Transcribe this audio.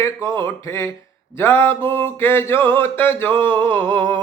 કોઠે ઝબૂકે જોત જો.